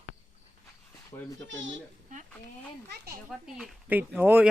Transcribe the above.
ไฟมันจะเป็นไหมเนี่ย เป็นเดี๋ยวก็ติด ติดโอ้ย